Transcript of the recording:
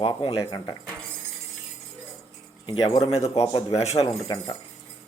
కోపం లేకంట, ఇంకెవరి మీద కోప ద్వేషాలు ఉండకంట.